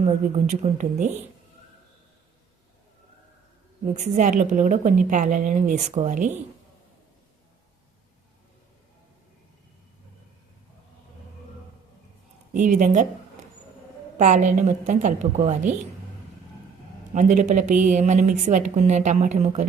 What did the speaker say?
అవి గుంజుకుంటుంది. Mixie jar లోపల కూడా కొన్ని ప్యాలలను వేసుకోవాలి. ఈ విధంగా పాలను మొత్తం కలుపుకోవాలి. అందులోపల మనం మిక్సీ పట్టుకున్న టమాటా ముక్కలు.